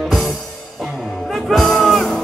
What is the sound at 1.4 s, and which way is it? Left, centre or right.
Music, centre.